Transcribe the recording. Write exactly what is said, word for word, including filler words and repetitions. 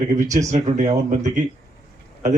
ఇక్కడికి విచ్చేసినటువంటి యావన్ మందికి. అదే.